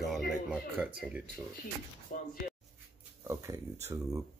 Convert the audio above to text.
Gonna make my cuts and get to it. Okay, YouTube.